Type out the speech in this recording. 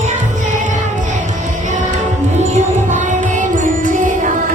मी उपाळले म्हणजे.